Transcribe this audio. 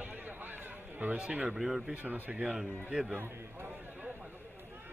Los vecinos del primer piso no se quedan quietos.